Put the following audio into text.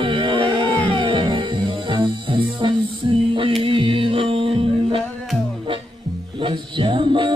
Has encendido las llamas.